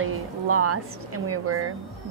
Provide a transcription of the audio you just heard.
Lost and we were